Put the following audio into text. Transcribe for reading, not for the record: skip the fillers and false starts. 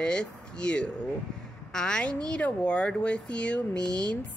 With you. I need a word with you means.